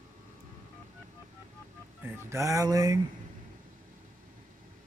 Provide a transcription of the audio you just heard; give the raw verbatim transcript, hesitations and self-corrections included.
It's dialing.